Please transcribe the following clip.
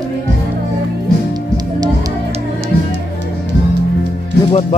Ini buat.